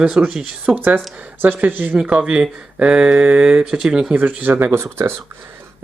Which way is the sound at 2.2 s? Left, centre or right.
Centre.